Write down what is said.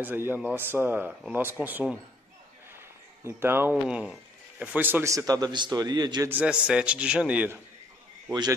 Aí o nosso consumo. Então, foi solicitada a vistoria dia 17 de janeiro. Hoje é